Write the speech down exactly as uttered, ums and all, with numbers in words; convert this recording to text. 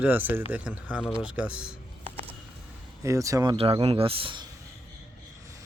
আছে, যে দেখেন আনারস গাছ। এই হচ্ছে আমার ড্রাগন গাছ।